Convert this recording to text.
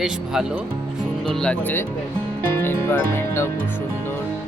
বেশ ভালো, সুন্দর লাগছে, এনভায়রনমেন্টটাও খুব সুন্দর।